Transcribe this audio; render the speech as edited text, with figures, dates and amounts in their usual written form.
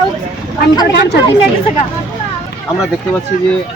আমি তো গামছা দিছি। আমরা দেখতে পাচ্ছি যে।